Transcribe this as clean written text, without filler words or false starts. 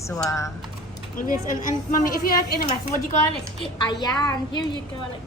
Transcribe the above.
Wow. Yes, and mommy, if you like any what do you call it? Ayan, here you go. Like.